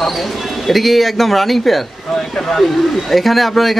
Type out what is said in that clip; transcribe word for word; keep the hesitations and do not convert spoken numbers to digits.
এটা কি একদম রানিং পেয়ার? হ্যাঁ, একটা রানিং। এখানে আপনার।